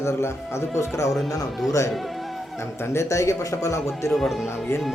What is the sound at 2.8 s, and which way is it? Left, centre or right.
A man's voice, left.